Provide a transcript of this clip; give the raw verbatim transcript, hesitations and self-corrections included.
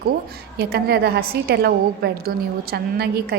ಯಾಕಂದರೆ ಅದು ಹಸಿಟ್ಟೆಲ್ಲ ಹೋಗ್ಬಾರ್ದು. ನೀವು ಚೆನ್ನಾಗಿ ಕೈ.